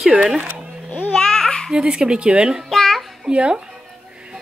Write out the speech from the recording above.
Kul? Ja. Ja, det ska bli kul. Ja. Ja.